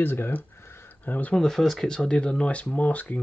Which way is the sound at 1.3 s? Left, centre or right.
Centre.